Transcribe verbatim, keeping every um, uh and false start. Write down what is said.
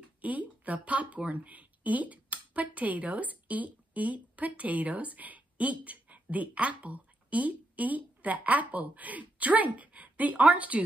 Eat the popcorn. Eat potatoes. Eat, eat potatoes. Eat the apple. Eat, eat the apple. Drink the orange juice.